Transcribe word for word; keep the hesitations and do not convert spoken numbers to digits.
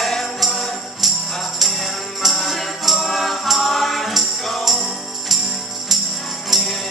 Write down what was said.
I've been a miner for a heart of gold.